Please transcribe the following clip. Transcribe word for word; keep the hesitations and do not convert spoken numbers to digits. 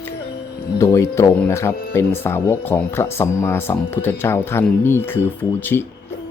โดยตรงนะครับ เป็นสาวกของพระสัมมาสัมพุทธเจ้าท่านนี่คือฟูชิ